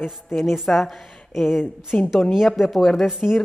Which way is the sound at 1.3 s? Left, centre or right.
Centre.